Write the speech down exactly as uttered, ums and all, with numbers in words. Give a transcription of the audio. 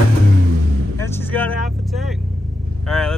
And she's got half a tank. All right, let's